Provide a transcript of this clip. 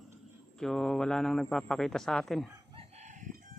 Medyo wala nang nagpapakita sa atin.